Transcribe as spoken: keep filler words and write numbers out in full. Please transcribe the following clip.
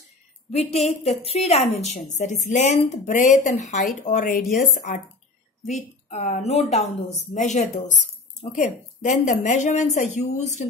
We take the three dimensions, that is length, breadth and height or radius. Are we uh, note down those, measure those. Okay. Then the measurements are used in